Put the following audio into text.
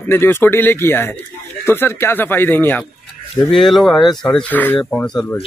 ने जो इसको डिले किया है, तो सर क्या सफाई देंगे आप? जब ये लोग आए 6:30 बजे, 6:45 बजे।